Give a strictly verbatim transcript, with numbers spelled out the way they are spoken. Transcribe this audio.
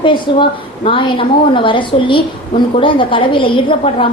பேசுவா? நான் என்னமோ உன்னை வர சொல்லி உன் கூட அந்த கலவையில் ஈடுபடுற.